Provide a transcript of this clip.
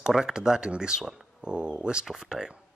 Correct that in this one. Oh, waste of time.